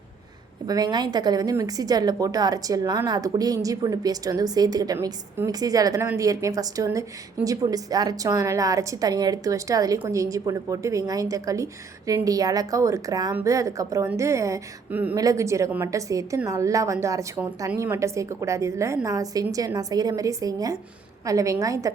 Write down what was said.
இப்போ வெங்காயம் தக்காளி வந்து மிக்ஸி ஜாரில் போட்டு அரைச்சிடலாம். நான் அது கூடயே இஞ்சி பூண்டு பேஸ்ட் வந்து சேர்த்துக்கிட்டேன். மிக்ஸி ஜாரில் தானே வந்து ஏற்கனவே ஃபஸ்ட்டு வந்து இஞ்சி பூண்டு அரைச்சோம். அதனால் அரைச்சி தனியாக எடுத்து வச்சுட்டு அதிலே கொஞ்சம் இஞ்சி பூண்டு போட்டு வெங்காயம் தக்காளி 2 ஏலக்காய் ஒரு கிராம்பு அதுக்கப்புறம் வந்து மிளகு ஜீரகம் மட்டும் சேர்த்து நல்லா வந்து அரைச்சிக்கோங்க. தண்ணி மட்டும் சேர்க்கக்கூடாது இதில். நான் செய்கிற மாதிரியே செய்யுங்க. அதில் வெங்காயம்.